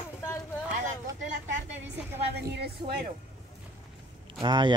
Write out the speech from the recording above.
A las 2 de la tarde dice que va a venir el suero. Ah, ya.